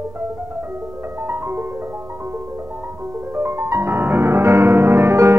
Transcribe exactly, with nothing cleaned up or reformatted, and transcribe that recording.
(no speech)